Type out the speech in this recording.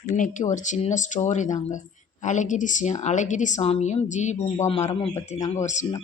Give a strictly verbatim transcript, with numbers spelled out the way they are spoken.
இன்றைக்கி ஒரு சின்ன ஸ்டோரி தாங்க. அழகிரி அழகிரி சாமியும் ஜி பூம்பா மரமும் பற்றி தாங்க ஒரு சின்ன.